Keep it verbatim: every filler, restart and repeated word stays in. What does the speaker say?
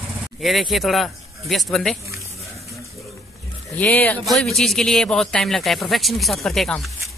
ये देखिए थोड़ा व्यस्त बंदे, ये कोई भी चीज के लिए बहुत टाइम लगता है, परफेक्शन के साथ करते हैं काम।